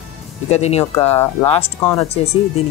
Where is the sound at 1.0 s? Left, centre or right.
Centre.